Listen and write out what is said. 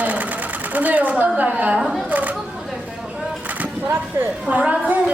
오늘 어떤 거 할까요? 오늘도 어떤 포즈 할까요? 보라트. 보라트.